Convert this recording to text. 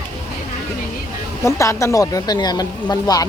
น้ำตาลโตนดมันเป็นไง มันหวาน